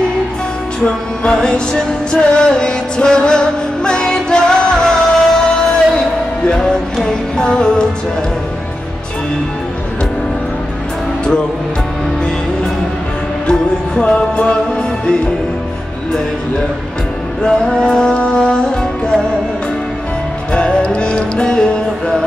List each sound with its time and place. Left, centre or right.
0.8 s music: centre
7.1 s music: centre
13.5 s music: centre
17.4 s music: centre
20.5 s music: left